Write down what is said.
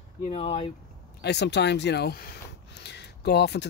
You know, I sometimes, you know, go off into